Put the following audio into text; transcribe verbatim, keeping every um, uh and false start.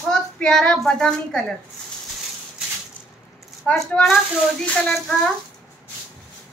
बहुत प्यारा बादामी colour. First वाला फिरोजी कलर था।